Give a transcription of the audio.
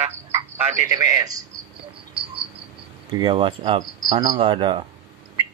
HTTPS. Via WhatsApp. Mana nggak ada?